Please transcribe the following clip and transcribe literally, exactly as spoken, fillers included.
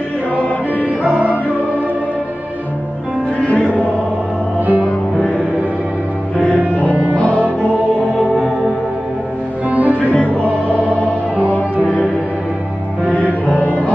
아니하며 그와 함께 기뻐하고 그와 함께 기뻐하고.